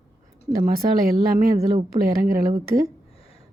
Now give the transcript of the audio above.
இந்த மசாலா எல்லாமே அதில் உப்பில் இறங்குற அளவுக்கு.